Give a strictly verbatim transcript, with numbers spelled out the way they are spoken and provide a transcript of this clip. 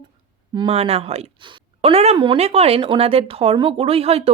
মানা হয়। ওনারা মনে করেন ওনাদের ধর্মগুরুই হয়তো।